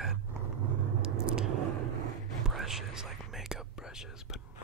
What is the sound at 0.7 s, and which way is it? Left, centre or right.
Vehicle, right.